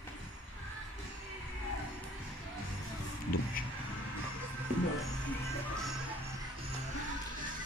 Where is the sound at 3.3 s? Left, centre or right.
Left.